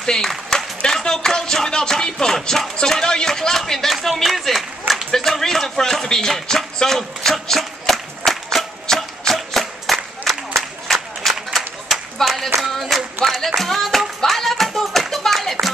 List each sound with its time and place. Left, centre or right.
0.0 s speech: centre
0.5 s music: centre
2.8 s speech: centre
8.3 s a sound: centre
11.5 s clapping: centre
12.9 s a sound: centre
13.6 s music: centre